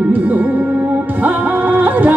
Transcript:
の。